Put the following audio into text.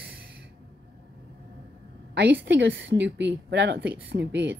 I used to think it was Snoopy, but I don't think it's Snoopy.